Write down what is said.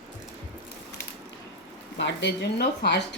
বার্থডের জন্য ফার্স্ট।